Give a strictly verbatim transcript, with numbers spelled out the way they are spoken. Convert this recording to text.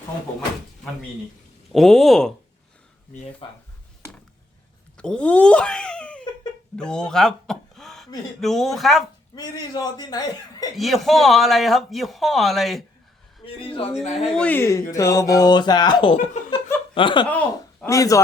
ห้องผมมันมันมีนี่ โอ้ มีให้ฟัง โอ้ยดูครับ มี ดูครับ มีรีสอร์ทที่ไหน ยี่ห้ออะไรครับ ยี่ห้ออะไร มีรีสอร์ทที่ไหนให้ อุ้ย อยู่ใน เทอร์โบซาว เอ้า รีสอร์ท